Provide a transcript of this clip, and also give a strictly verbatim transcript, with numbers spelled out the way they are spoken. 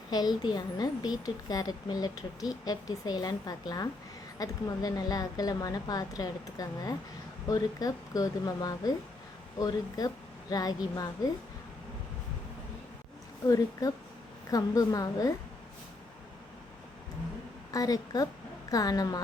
ஹெல்த்தியான beetroot carrot millet ரொட்டி எப்படி செய்யலான்னு பார்க்கலாம். அதுக்கு முதல்ல நல்லா அகலமான பாத்திரம் எடுத்துக்கோங்க. ஒரு கப் கோதுமை மாவு, ஒரு கப் ராகி மாவு, ஒரு கப் கம்பு மாவு, அரை கப் காண மாவு.